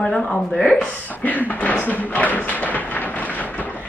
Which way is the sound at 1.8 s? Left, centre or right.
Left.